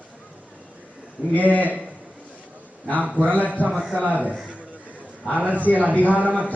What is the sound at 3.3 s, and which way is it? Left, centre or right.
Speech, left.